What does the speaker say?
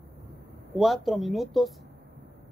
4 minutos.